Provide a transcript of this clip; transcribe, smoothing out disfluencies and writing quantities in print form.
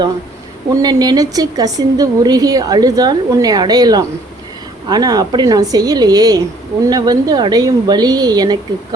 உன்னை நினச்சி கசிந்து உருகி அழுதால் உன்னை அடையலாம். ஆனால் அப்படி நான் செய்யலையே. உன்னை வந்து அடையும் வழியை எனக்கு.